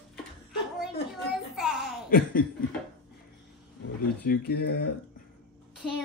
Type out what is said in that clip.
What do you say? What did you get?